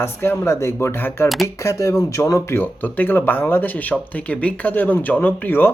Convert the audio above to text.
আজকে আমরা দেখব ঢাকার বিখ্যাত এবং জনপ্রিয়, ধরতে গেলে বাংলাদেশের সব থেকে বিখ্যাত এবং জনপ্রিয়।